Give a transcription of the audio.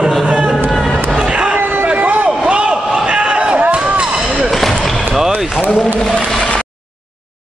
Nice.